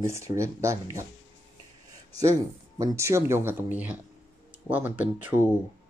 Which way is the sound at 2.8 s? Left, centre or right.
Centre.